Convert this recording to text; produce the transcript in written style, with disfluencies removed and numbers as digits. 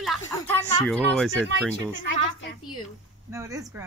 She always had Pringles. With you. No, it is ground.